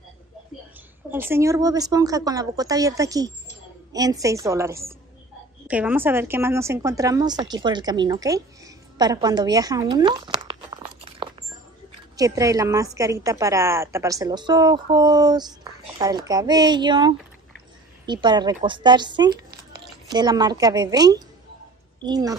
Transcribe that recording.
El señor Bob Esponja con la bocota abierta aquí en $6. Ok, vamos a ver qué más nos encontramos aquí por el camino, ¿ok? Para cuando viaja uno, que trae la mascarita para taparse los ojos, para el cabello y para recostarse, de la marca Bebé. Y no.